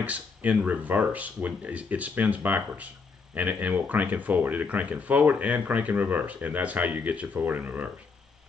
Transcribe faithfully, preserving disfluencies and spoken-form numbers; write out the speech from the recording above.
In reverse when it spins backwards, and it, and will crank it forward. It'll crank it forward and crank in reverse, and that's how you get your forward and reverse.